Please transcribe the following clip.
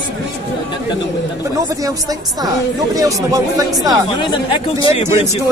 But nobody else thinks that. Nobody else in the world thinks that. You're in an echo chamber if you